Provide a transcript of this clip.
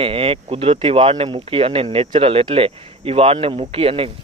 કુદરતી વાળને મૂકી અને નેચરલ એટલે એ વાળને મૂકી અને.